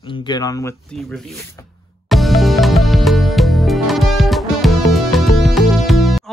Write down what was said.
get on with the review.